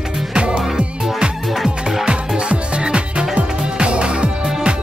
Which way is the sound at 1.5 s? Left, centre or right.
Centre.